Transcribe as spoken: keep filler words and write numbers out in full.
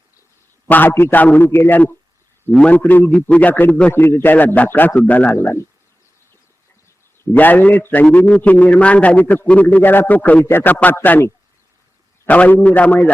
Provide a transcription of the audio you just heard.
पहाटी आंघोळी केल्या, मंत्रविधी पूजा करीत बसली तर त्याला धक्का सुद्धा लागला नाही. ज्यावेळेस संजीवनीची निर्माण झाली तर कुणीकडे गेला तो कैस, त्याचा पत्ता नाही. तेव्हा ही निरामय झाली.